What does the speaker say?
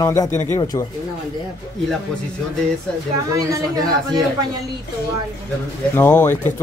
Una bandeja tiene que ir, Chuga. Una bandeja. Y la posición de esa, de los huevos en esa bandeja así era. Un pañalito o algo. No, es que esto.